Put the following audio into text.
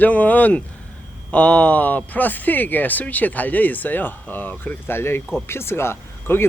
정은 플라스틱에 스위치에 달려 있어요. 그렇게 달려 있고 피스가 거기.